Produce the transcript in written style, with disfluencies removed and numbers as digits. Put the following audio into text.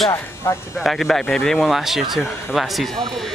Back to back. Back to back, baby. They won last year too, last season.